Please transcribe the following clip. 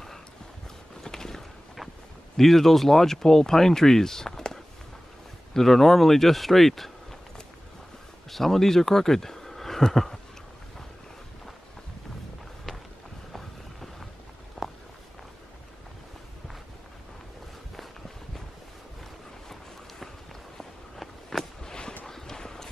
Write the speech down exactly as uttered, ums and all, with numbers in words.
These are those lodgepole pine trees that are normally just straight. Some of these are crooked.